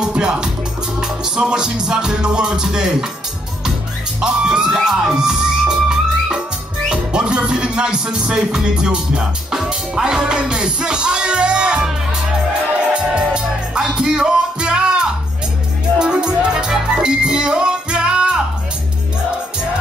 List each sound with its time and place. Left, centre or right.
0.0 s music: right
4.2 s music: centre
12.9 s music: right